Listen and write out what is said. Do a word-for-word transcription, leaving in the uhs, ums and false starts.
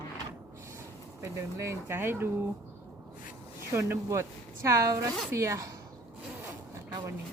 ไปเดินเล่นจะให้ดู ชนบทชาวรัสเซีย นะคะวันนี้